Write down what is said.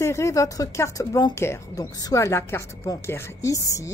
Insérez votre carte bancaire, donc soit la carte bancaire ici,